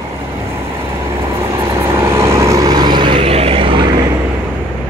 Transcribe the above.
(no speech)